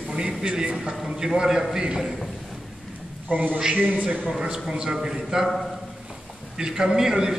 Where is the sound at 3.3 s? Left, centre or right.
Right.